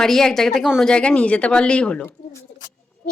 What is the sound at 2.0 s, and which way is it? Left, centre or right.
Speech, left.